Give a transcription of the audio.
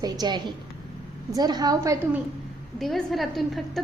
प्यायचे आहे. जर हा उपाय तुम्ही दिवसभरातून फक्त